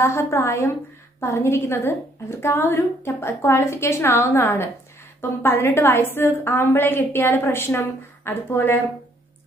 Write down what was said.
പ്രായം പറഞ്ഞിരിക്കുന്നത് അവർക്ക് ആ ഒരു ക്വാളിഫിക്കേഷൻ ആവുന്നതാണ്. ഇപ്പം 18 വയസ്സ് ആകുമ്പോഴേ കെട്ടിയാൽ പ്രശ്നം, അതുപോലെ.